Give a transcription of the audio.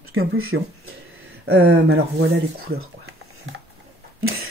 Ce qui est un peu chiant. Mais alors voilà les couleurs, quoi.